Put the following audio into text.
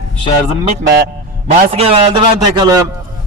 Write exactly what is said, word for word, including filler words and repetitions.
Şarjım bitme. Maske ve eldiven takalım.